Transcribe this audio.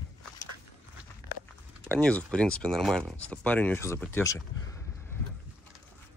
По низу, в принципе, нормально. Стопарь у него еще запотевший.